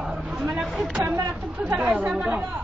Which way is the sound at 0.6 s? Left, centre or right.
Centre.